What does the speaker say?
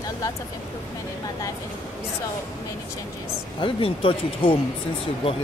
A lot of improvement in my life and so many changes. Have you been in touch with home since you got here?